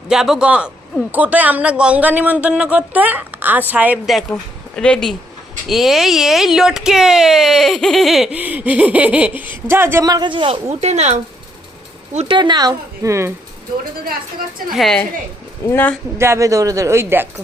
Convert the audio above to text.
যাবো কোথায় আমরা গঙ্গা নিমন্ত্রণ করতে। আর সাহেব দেখো রেডি, এই এই লটকে যাও, জেম্মার কাছে যাও, উঠে নাও, উঠে নাও। দৌড়ে দৌড়ে আসতে পারছে না। হ্যাঁ, না যাবে দৌড়ে দৌড়ে, ওই দেখো।